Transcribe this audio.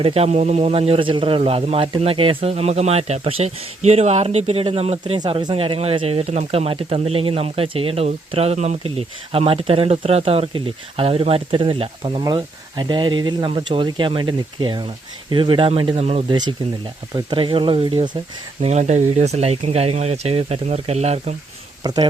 എടുക്കാൻ 300-500 ചില്ലറേ ഉള്ളൂ. അത് മാറ്റുന്ന കേസ് നമുക്ക് മാറ്റാം. പക്ഷേ ഈ ഒരു വാറണ്ടി പീരീഡ് നമ്മൾ ഇത്രയും സർവീസും കാര്യങ്ങളൊക്കെ ചെയ്തിട്ട് നമുക്ക് മാറ്റി തന്നില്ലെങ്കിൽ നമുക്ക് ചെയ്യേണ്ട ഉത്തരവാദിത്വം നമുക്കില്ലേ? ആ മാറ്റി തരേണ്ട ഉത്തരവാദിത്വം അവർക്കില്ലേ? അത് അവർ മാറ്റി തരുന്നില്ല. അപ്പം നമ്മൾ അതിന്റെ രീതിയിൽ നമ്മൾ ചോദിക്കാൻ വേണ്ടി നിൽക്കുകയാണ്. ഇത് വിടാൻ വേണ്ടി നമ്മൾ ഉദ്ദേശിക്കുന്നില്ല. അപ്പോൾ ഇത്രയൊക്കെയുള്ള വീഡിയോസ്, നിങ്ങളെന്റെ വീഡിയോസ് ലൈക്കും കാര്യങ്ങളൊക്കെ ചെയ്ത് തരുന്നവർക്ക് എല്ലാവർക്കും പ്രത്യേകം.